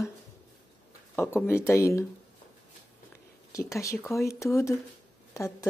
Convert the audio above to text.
Ó como ele tá indo. De cachecol e tudo. Tá.